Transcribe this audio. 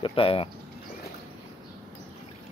Cetek ya.